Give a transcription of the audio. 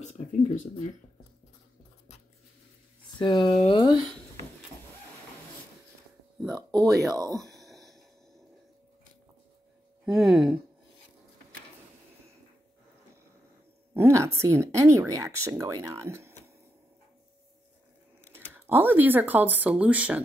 My fingers in there. So the oil. I'm not seeing any reaction going on. All of these are called solutions.